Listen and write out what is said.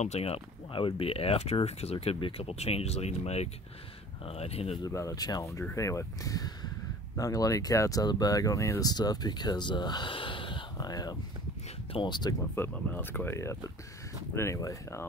Something I would be after, because there could be a couple changes I need to make. I'd hinted about a Challenger. Anyway, not gonna let any cats out of the bag on any of this stuff because I don't want to stick my foot in my mouth quite yet. But anyway,